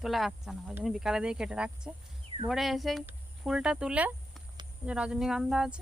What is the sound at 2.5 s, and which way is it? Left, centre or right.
Speech, centre.